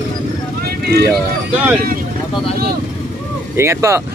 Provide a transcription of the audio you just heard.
Iyo. Ingat po.